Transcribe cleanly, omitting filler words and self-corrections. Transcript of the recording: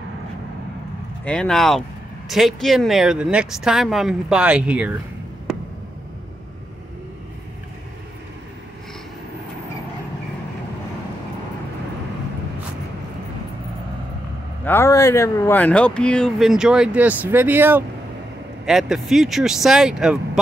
And I'll take in there the next time I'm by here. All right, everyone. Hope you've enjoyed this video at the future site of